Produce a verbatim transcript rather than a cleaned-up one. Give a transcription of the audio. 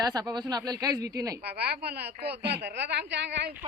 या सापापासून आपल्याला काहीच भीती नाही. बाबा, पण तो तो धरला तर आमच्या अंगा.